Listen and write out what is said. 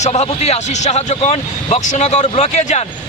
সভাপতি আশিস সাহা যখন বক্সনগর ব্লকে যান,